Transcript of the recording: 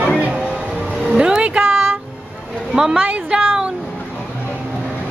Dhruvika, Mamma is down.